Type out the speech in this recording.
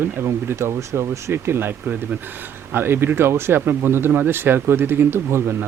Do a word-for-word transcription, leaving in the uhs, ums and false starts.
এবং ভিডিওতে অবশ্যই অবশ্যই একটি লাইক করে দেবেন। আর এই ভিডিওটি অবশ্যই আপনার বন্ধুদের মাঝে শেয়ার করে দিতে কিন্তু ভুলবেন না।